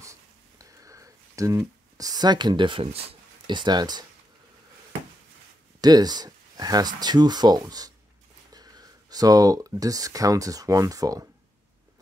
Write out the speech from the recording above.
The second difference is that this has two folds. So this counts as one fold.